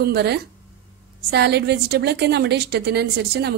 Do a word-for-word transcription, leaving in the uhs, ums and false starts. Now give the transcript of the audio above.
Cucumber, salad വെജിറ്റബിളൊക്കെ നമ്മുടെ ഇഷ്ടത്തിനനുസരിച്ച് നമുക്ക്.